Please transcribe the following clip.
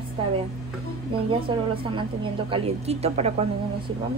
Está bien. Bien, ya solo lo está manteniendo calientito para cuando nos lo sirvamos.